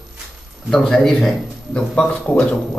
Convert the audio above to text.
ضربت هذه في هذه، donc باقت قوة قوة.